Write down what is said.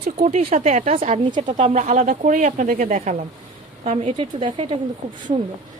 কোটির সাথে অ্যাটাচ, আর নিচেটা তো আমরা আলাদা করেই আপনাদেরকে দেখালাম। তো আমি এটা একটু দেখাই, এটা কিন্তু খুব সুন্দর।